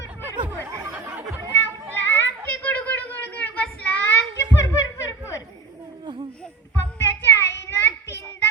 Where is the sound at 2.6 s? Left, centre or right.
Centre.